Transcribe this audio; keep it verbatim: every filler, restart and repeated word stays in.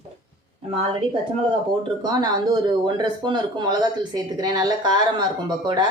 நம்ம ஆல்ரெடி பச்சை மிளகா போட்டிருக்கோம். நான் வந்து ஒரு ஒன்றரை ஸ்பூன் இருக்கும் மிளகாத்தூள் சேர்த்துக்கிறேன். நல்லா காரமாக இருக்கும் பக்கோடா.